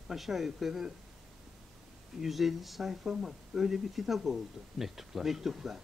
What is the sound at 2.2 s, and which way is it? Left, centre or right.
Speech, centre.